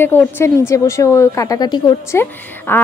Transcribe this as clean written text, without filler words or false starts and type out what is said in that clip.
করছে, নিচে বসে ও কাটাকাটি করছে। আর